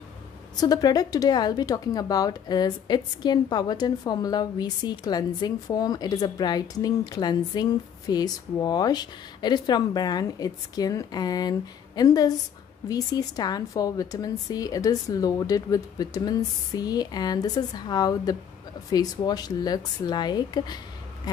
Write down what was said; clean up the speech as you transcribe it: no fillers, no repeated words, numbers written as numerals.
So the product today I'll be talking about is It's Skin Power 10 Formula VC Cleansing Foam. It is a brightening cleansing face wash. It is from brand It's Skin, and in this VC stand for vitamin C. It is loaded with vitamin C, and this is how the face wash looks like.